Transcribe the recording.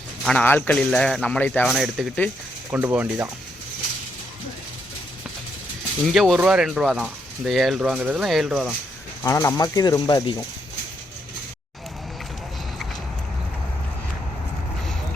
ஆனால் ஆட்கள் இல்லை, நம்மளே தேவையான எடுத்துக்கிட்டு கொண்டு போக வேண்டியதான். இங்கே 1 ரூபா 2 ரூபா தான். இந்த 7 ரூபாங்கிறதுலாம் 7 ரூபா தான். ஆனால் நமக்கு இது ரொம்ப அதிகம்.